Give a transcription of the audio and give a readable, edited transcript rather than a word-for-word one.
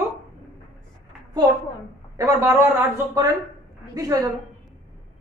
4। এবার 12 আর 8 যোগ করেন, 20 হয়ে যাবে।